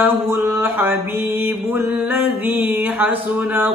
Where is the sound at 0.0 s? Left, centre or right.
Centre.